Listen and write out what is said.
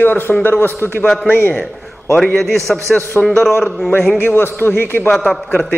और सुंदर वस्तु की बात नहीं है। और यदि सबसे सुंदर और महंगी वस्तु ही की बात आप करते।